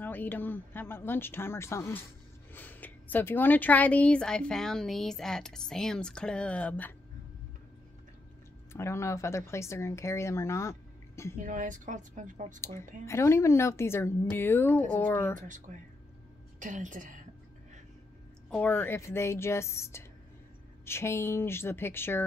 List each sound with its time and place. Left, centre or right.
0.0 s speech: centre
8.7 s speech: centre
11.3 s a woman's voice: right
12.5 s speech: centre
15.3 s a woman's voice: right
18.5 s speech: centre